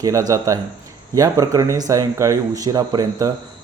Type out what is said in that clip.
केला जात आहे. या प्रकरणी सायंकाळी उशिरापर्यंत.